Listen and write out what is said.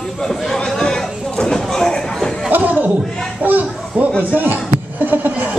Oh, what was that?